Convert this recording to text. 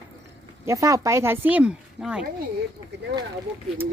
อย่าเฝ้าไปถ้าซิมหน่อย ไม่เห็นก็ยังว่าเอาบ่กิน